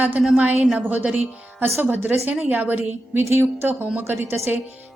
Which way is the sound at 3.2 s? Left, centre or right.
Right.